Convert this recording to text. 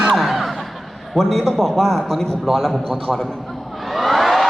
วันนี้ต้องบอกว่าตอนนี้ผมร้อนแล้วผมขอถอดแล้วนึง